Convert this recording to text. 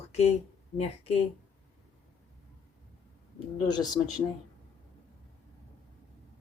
Пухкий, м'який, дуже смачний.